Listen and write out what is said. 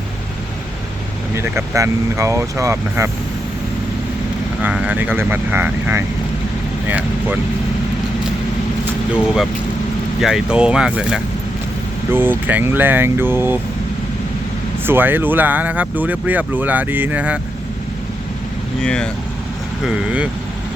มีแต่กัปตันเขาชอบนะครับ อันนี้ก็เลยมาถ่ายให้ เนี่ยทุกคน ดูแบบใหญ่โตมากเลยนะ ดูแข็งแรงดูสวยหรูหรานะครับ ดูเรียบๆหรูหราดีนะฮะ เนี่ยหือ